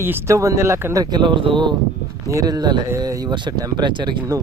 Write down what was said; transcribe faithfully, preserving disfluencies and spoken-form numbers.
ಇಷ್ಟು ಬಂದಿಲ್ಲ ಕಣ್ರಿ ಕೆಲವ್ರದ್ದು ನೀರಿಲ್ದಲೆ. ಈ ವರ್ಷ ಟೆಂಪ್ರೇಚರ್ಗೆ ಇನ್ನೂ.